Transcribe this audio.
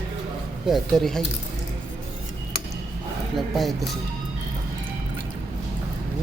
काय तरी आहे आपल्याला पाहिजे तशी.